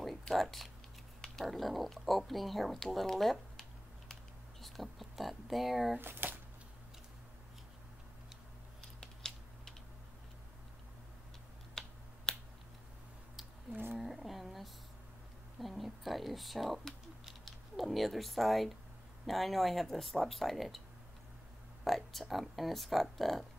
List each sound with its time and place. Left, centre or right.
0.3 s speech: centre
5.9 s speech: right
9.0 s a sound: centre
11.8 s finger snapping: centre
13.7 s speech: right
13.9 s speech: centre
21.8 s speech: centre